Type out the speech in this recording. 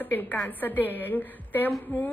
ະເປັນການສະແດງ, ແຕ້ມຮູ